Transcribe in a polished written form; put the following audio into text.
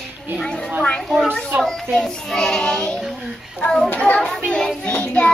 In a one-horse open sleigh. Oh, open we go.